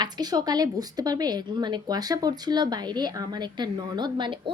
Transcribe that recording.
আজকে সকালে বুঝতে পারবে মানে কুয়াশা পড়ছিল বাইরে। আমার একটা ননদ মানে।